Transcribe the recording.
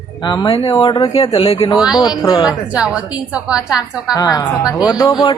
हाँ, मैंने order KIA था, लेकिन वो बहुत फ्रॉड। ऑनलाइन में मत जाओ, 300 का, 400 का, 500 का तेल वो दो नहीं।